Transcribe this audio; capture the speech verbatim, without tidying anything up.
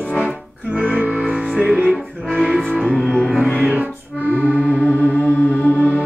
Glückselig riefst du mir zu.